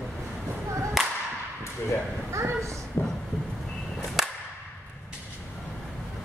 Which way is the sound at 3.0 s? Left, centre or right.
Left.